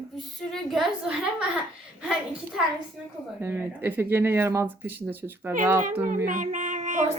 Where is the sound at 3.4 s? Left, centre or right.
Right.